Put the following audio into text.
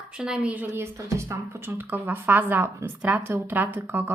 Przynajmniej jeżeli jest to gdzieś tam początkowa faza straty, utraty kogoś.